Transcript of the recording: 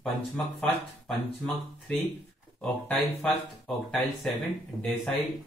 पंचमक first, पंचमक 3, octile first, octile 7, decile